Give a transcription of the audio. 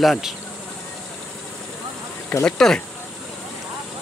Land collector है।